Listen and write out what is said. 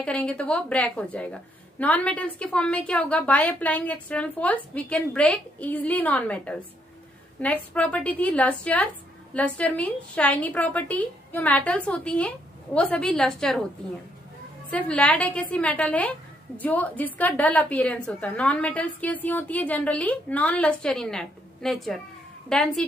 करेंगे तो वो ब्रेक हो जाएगा। नॉन मेटल्स के फॉर्म में क्या होगा, by applying external force we can break easily non metals. Next property थी lustre. Lustre mean shiny property. जो मेटल्स होती हैं वो सभी लस्टर होती हैं, सिर्फ लेड एक ऐसी मेटल है जो जिसका डल अपीयरेंस होता है। नॉन मेटल्स कैसी होती है, generally non lustre in nature. Density.